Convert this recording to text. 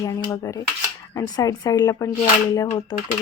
बिर्याणी वगैरे. आणि साईडला पण जे आलेलं होतं ते.